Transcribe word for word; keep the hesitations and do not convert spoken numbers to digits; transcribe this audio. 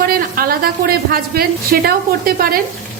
করেন আলাদা করে ভাজবেন, সেটাও করতে পারেন।